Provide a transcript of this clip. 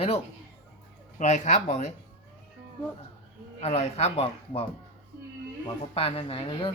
มลูก อร่อยครับบอกเลย อร่อยครับบอก ป้าๆนั่นไหนเร็ว。